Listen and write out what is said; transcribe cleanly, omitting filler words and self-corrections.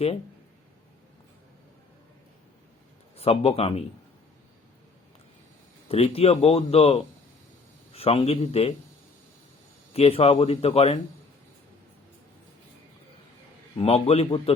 কে? সব্যকামী। তৃতীয় বৌদ্ধ সঙ্গীতিতে কে সভাপতিত্ব করেন? মগ্গলিপুত্ত।